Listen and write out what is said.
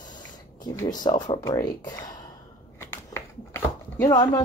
Give yourself a break. You know, I'm not